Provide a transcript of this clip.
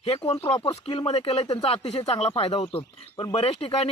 हे कोण प्रॉपर स्किलमध्ये केलं त्यांचा अतिशय चांगला फायदा होतो. पण बऱ्याच ठिकाणी.